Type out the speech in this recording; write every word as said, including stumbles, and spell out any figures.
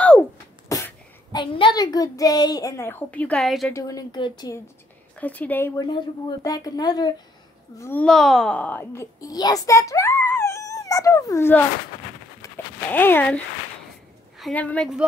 Oh! Another good day, and I hope you guys are doing good too. Cause today we're another we're back another vlog. Yes, that's right, another vlog. And I never make vlog.